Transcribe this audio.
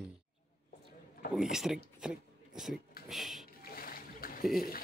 Wih, strike, strike, strike.